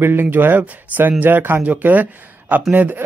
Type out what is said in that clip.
Building जो है संजय खान जो के अपने।